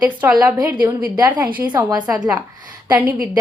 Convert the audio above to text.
स्टॉलला भेट देऊन विद्यार्थ्यांशी संवाद साधला. त्यांनी.